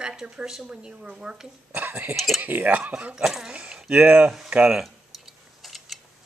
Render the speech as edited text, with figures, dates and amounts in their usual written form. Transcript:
Tractor person when you were working? Yeah. Okay. Yeah, kind of.